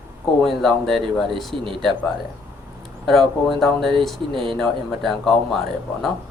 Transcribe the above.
ကိုယ်ဝန်ဆောင်တွေပါတွေရှိနေတတ်ပါတယ်။အဲ့တော့ကိုယ်ဝန်ဆောင်တွေရှိနေရင်တော့အင်မတန်ကောင်းပါတယ်ပေါ့နော်။